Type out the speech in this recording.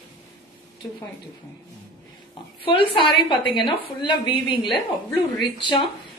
2525. Full saree பாத்தீங்கன்னா ஃபுல்லா வீவிங்ல அவ்வளவு ரிச்சா.